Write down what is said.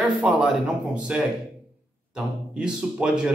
Quer falar e não consegue, então isso pode gerar.